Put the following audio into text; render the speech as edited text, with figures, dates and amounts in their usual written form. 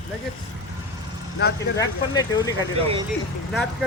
लगेच. बॅग पण नाही ठेवली खाली राव. नात.